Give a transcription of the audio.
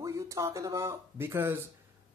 Who are you talking about? Because